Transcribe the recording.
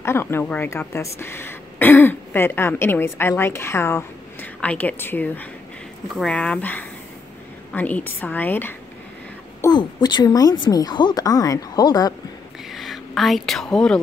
I don't know where I got this. But anyways, I like how I get to grab on each side. Ooh, which reminds me, hold on, hold up. I totally